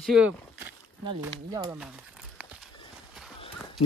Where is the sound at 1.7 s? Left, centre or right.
Centre.